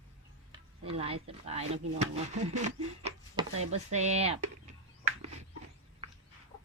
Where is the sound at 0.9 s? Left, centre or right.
Centre.